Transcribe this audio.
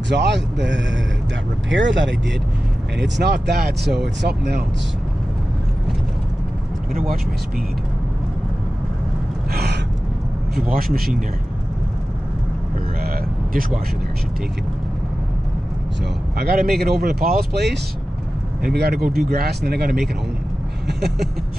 Exhaust, that repair that I did, and it's not that, so it's something else. Better watch my speed. There's a washing machine there, or dishwasher there. I should take it. So I got to make it over to Paul's place, and we got to go do grass, and then I got to make it home.